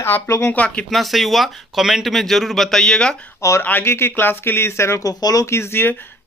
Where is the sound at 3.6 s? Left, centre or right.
Left.